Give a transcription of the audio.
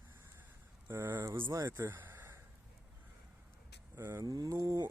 Ви знаєте, ну,